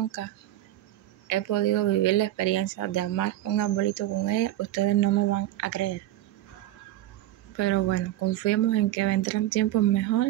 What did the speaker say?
Nunca he podido vivir la experiencia de armar un arbolito con ella, ustedes no me van a creer. Pero bueno, confiemos en que vendrán tiempos mejores.